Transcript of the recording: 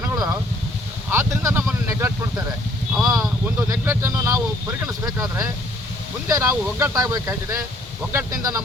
ಜನಗಳು ಆದ್ದರಿಂದ ನಮ್ಮನ್ನು ನೆಗ್ಲೆಕ್ಟ್ ಮಾಡ್ತಾರೆ. ಆ ಒಂದು ನೆಗ್ಲೆಕ್ಟನ್ನು ನಾವು ಪರಿಗಣಿಸಬೇಕಾದ್ರೆ ಮುಂದೆ ನಾವು ಒಗ್ಗಟ್ಟಾಗಬೇಕಾಗಿದೆ. ಒಗ್ಗಟ್ಟಿನಿಂದ ನಮ್ಮ.